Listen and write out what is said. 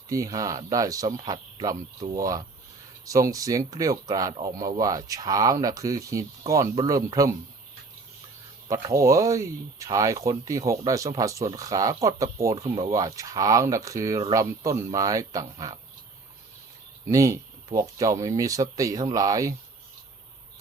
ที่ห้าได้สัมผัสลำตัว ส่งเสียงเกรี้ยวกราดออกมาว่าช้างน่ะคือหินก้อนเบ้อเริ่มเทิ่ม ปะโถเอ้ยชายคนที่หกได้สัมผัสส่วนขาก็ตะโกนขึ้นมาว่าช้างน่ะคือลำต้นไม้ต่างหาก นี่พวกเจ้าไม่มีสติทั้งหลาย